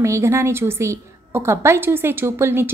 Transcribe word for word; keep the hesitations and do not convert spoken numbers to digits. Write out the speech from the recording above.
మేఘనాని చూసి ఒక అబ్బాయి చూసే చూపుల్ని.